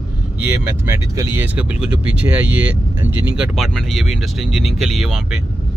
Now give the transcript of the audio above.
ये मैथमेटिक्स के लिए, इसके बिल्कुल जो पीछे है ये इंजीनियरिंग का डिपार्टमेंट है, ये भी इंडस्ट्री इंजीनियरिंग के लिए वहाँ पे।